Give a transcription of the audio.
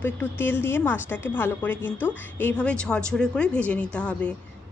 একটু তেল দিয়ে মাছটাকে ভালো করে কিন্তু এইভাবে ঝরঝরে করে ভেজে নিতে হবে।